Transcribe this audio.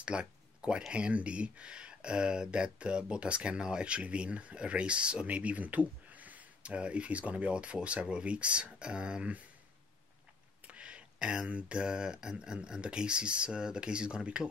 Like quite handy that Bottas can now actually win a race, or maybe even two, if he's going to be out for several weeks. And the case is going to be closed.